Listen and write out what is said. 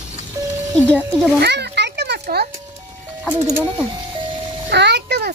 ইগা ইগা বড়। আরেকটা মাছ কর। আবার ইগা বড় কেন? আরেকটা মাছ।